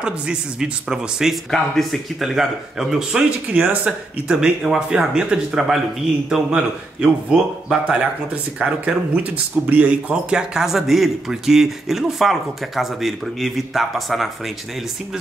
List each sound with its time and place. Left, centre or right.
0.0 s speech: centre
1.5 s speech: centre; by 10.4 s right
10.5 s speech: centre